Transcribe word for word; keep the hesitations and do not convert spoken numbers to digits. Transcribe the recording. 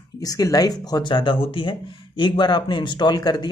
इसकी लाइफ बहुत ज़्यादा होती है। एक बार आपने इंस्टॉल कर दिया।